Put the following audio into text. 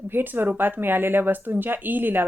भेट स्वरूपात मिळालेल्या वस्तूंच्या ई लिलावाची.